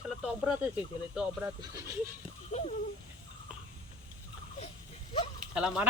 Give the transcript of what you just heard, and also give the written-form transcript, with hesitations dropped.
শালা তবরাতে চেয়েছিলে, তবরাতে। শালা মারা।